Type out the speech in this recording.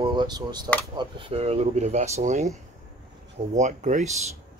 Oil, that sort of stuff. I prefer a little bit of Vaseline or white grease.